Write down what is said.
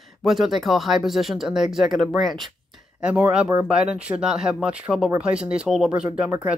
with what they call high positions in the executive branch. And moreover, Biden should not have much trouble replacing these holdovers with Democrats.